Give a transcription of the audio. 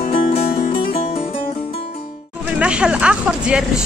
المحل آخر ديال.